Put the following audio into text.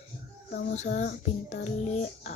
Vamos a pintarle.